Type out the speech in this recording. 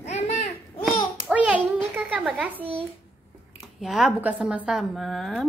Mama, nih. Oh ya, ini kakak, makasih. Ya, buka sama-sama.